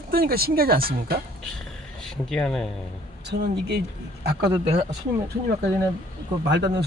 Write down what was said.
뜨니까 신기하지 않습니까? 신기하네. 저는 이게 아까도 내가 손님 아까 전에 그 말도 안 되는.